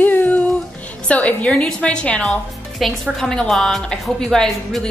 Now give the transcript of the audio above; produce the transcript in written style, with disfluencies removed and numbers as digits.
So if you're new to my channel, thanks for coming along. I hope you guys really